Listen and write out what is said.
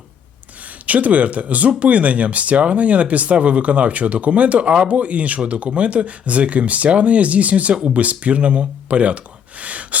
Четверте. Зупиненням стягнення на підставі виконавчого документу або іншого документу, за яким стягнення здійснюється у безспірному порядку.